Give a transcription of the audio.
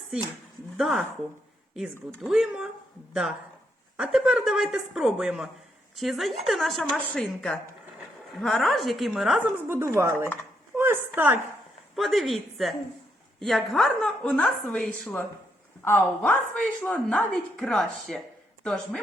Всі даху і збудуємо дах. А тепер давайте спробуємо, чи заїде наша машинка в гараж, який ми разом збудували. Ось так. Подивіться, як гарно у нас вийшло. А у вас вийшло навіть краще. Тож ми